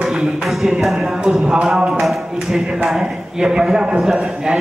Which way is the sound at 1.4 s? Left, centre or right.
Right.